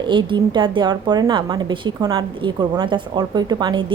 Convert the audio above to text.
এই ডিমটা দেওয়ার পরে না মানে বেশিক্ষণ আর ইয়ে করবো না, জাস্ট অল্প একটু পানি দিয়ে।